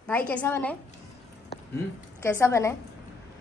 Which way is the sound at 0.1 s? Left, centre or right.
Centre.